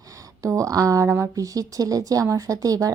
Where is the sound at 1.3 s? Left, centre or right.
Right.